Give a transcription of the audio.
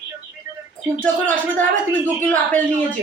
খুব যখন অসুবিধা হবে তুমি 2 কিলো আপেল নিয়ে যেও।